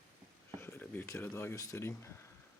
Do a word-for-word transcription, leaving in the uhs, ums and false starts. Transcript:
Şöyle bir kere daha göstereyim.